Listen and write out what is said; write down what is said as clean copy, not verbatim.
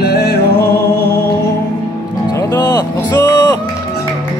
잘한다. 박수!